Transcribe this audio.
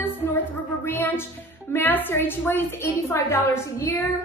North River Ranch Master HOA is $85 a year.